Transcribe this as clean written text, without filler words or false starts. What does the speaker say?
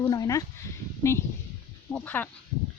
หน่อยนะ นี่ หัวผัก